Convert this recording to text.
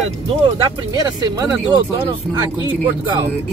Da primeira semana do outono aqui em Portugal.